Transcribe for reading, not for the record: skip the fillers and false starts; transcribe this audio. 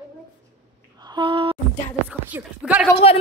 Dad, let's go here. We got to go let him.